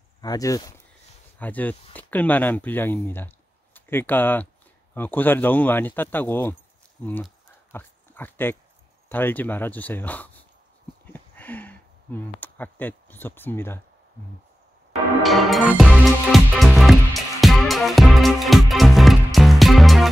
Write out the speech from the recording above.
아주 아주 티끌만한 분량입니다. 그러니까 고사리 너무 많이 땄다고 악댁 달지 말아주세요. 악댁 무섭습니다.